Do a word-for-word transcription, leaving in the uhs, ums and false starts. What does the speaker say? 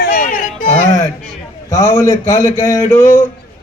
కావలి కాలికాయుడు.